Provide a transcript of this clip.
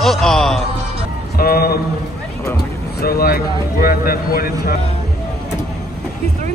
So like we're at that point in time.